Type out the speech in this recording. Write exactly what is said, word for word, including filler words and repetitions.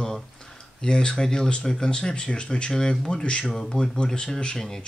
Я исходил из той концепции, что человек будущего будет более совершеннее.